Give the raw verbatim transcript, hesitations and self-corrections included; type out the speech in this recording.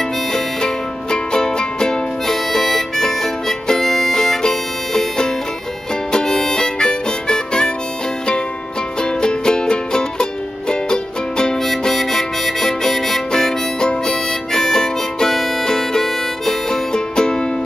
(no speech)